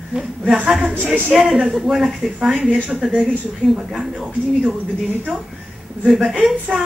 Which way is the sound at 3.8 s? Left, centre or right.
Centre.